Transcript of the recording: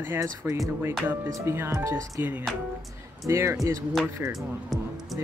Has for you to wake up is beyond just getting up. There is warfare going on.